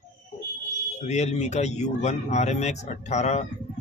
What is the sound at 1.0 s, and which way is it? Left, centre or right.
Speech, left.